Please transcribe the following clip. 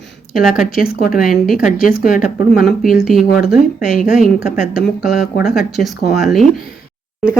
ఇలా కట్ చేసుకోవటమే అండి. కట్ చేసుకునేటప్పుడు మనం పీల్ తీయకూడదు, పైగా ఇంకా పెద్ద ముక్కలుగా కూడా కట్ చేసుకోవాలి.